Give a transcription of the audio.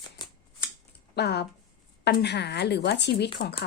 ปัญหาหรือว่าชีวิตของเขา